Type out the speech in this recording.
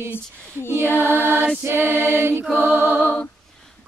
Jasieńko.